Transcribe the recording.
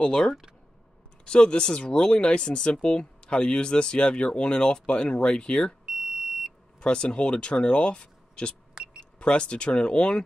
Alert. So this is really nice and simple how to use this. You have your on and off button right here. Press and hold to turn it off. Just press to turn it on.